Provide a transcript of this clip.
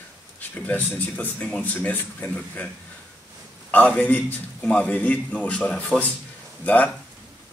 Și pe Preasfințită să-i mulțumesc pentru că a venit cum a venit, nu ușor a fost, dar